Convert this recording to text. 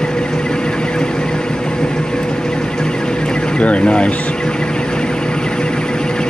Very nice.